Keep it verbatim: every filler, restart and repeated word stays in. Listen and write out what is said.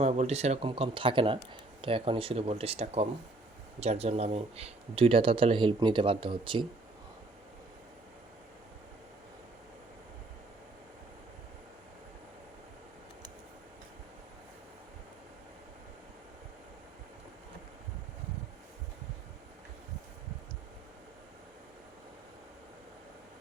Voltage এরকম কম থাকে না, তো এখনই শুধু ভোল্টেজটা কম, যার জন্য আমি দুইটা তাতালে হেল্প নিতে বাধ্য হচ্ছি।